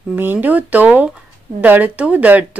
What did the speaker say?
મીંડું તો દળતું દળતું.